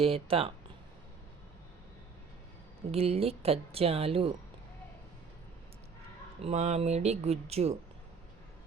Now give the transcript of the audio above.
గిల్లి కజ్జాలు, మామిడి గుజ్జు.